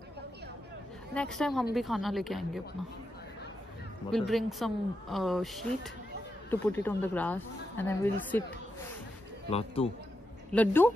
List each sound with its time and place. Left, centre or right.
1.1 s speech: centre
4.1 s speech: centre
9.5 s speech: centre
10.5 s speech: centre